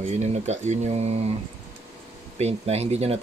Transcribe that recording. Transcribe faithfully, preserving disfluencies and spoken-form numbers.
Yun yung, nagka, yun yung paint na hindi niya.